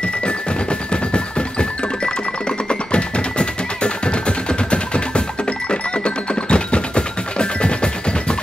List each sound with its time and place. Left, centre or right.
0.0 s music: left